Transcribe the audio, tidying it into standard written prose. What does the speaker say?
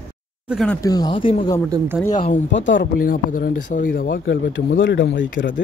கணக்கில் அதிமுக மட்டும் தனியாக 36.42% வாக்குகள் பெற்று முதலிடம் வகிக்கிறது.